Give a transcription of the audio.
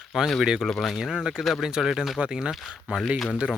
வாங்க வீடியோக்குள்ளே போகலாம். என்ன நடக்குது அப்படின்னு சொல்லிட்டு வந்து பார்த்தீங்கன்னா, மல்லிகை வந்து